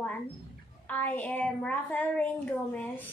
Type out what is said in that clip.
I am Rafael Rain Gomez.